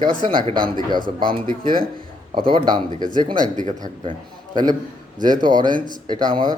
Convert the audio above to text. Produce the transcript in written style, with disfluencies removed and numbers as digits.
আছে নাকি ডান দিকে আছে, বাম দিকে অথবা ডান দিকে, যে কোনো একদিকে থাকবে। তাহলে যেহেতু অরেঞ্জ এটা আমার।